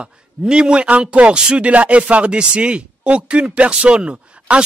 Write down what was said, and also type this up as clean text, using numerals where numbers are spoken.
ni moins encore ceux de la FARDC, aucune personne a